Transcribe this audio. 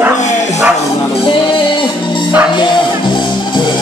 All around the world. Now.